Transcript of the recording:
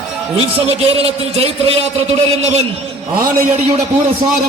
ഉത്സവ കേരളത്തിൽ ജൈത്രയാത്ര തുടരുന്നവൻ, ആനയടിയുടെ പൂരസാരം.